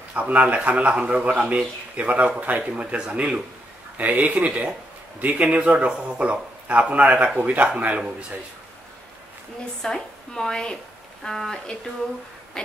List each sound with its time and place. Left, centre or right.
0.1 s a man's voice: right
9.8 s a woman's voice: centre